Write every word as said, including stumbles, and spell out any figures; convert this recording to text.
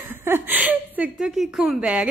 Surtout كي يكون بارد.